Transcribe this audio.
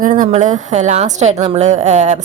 അങ്ങനെ നമ്മൾ ലാസ്റ്റായിട്ട് നമ്മൾ